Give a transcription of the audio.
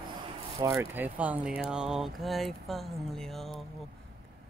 花儿开放了，开放了。